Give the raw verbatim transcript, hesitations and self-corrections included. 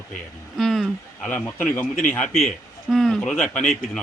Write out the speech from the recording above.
అలా మొత్తం నీకు అమ్మితే నీ హ్యాపీయే. ఒకరోజు ఆ పని అయిపోయింది.